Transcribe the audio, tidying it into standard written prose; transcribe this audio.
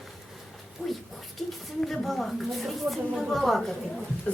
Ой, скільки це не балакати, скільки це не балакати.